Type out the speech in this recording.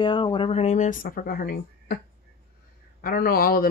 Whatever her name is. I forgot her name. I don't know all of them.